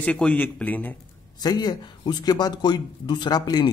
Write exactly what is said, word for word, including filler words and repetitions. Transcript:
कोई एक प्लेन है, सही है, उसके बाद कोई दूसरा प्लेन।